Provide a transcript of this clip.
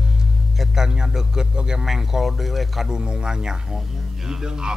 Eta nya deukeut oge mengkol deui we kadunungan nyaho nya.